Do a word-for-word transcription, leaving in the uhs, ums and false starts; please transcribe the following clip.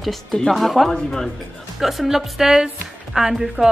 Just did not have one. Got some lobsters and we've got